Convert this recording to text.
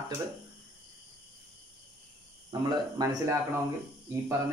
നമ്മൾ മനസ്സിലാക്കണമെങ്കിൽ ഈ പറഞ്ഞ.